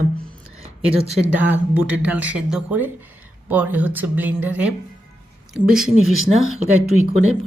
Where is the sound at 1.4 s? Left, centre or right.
Centre.